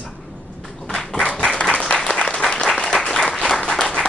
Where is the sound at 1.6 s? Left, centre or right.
Left.